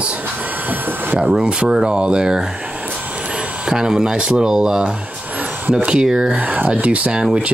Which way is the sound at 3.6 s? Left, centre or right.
Centre.